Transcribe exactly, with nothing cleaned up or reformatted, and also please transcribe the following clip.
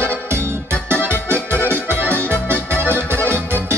(no speech)